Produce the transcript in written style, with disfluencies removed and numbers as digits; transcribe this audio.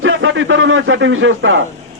तरुणांसाठी विशेषतः.